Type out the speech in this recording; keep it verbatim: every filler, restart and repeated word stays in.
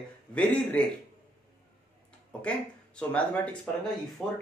Very rare. Okay, so mathematics పరంగా ఈ four.